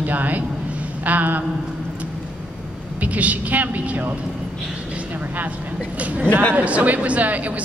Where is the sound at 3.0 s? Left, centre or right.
Right.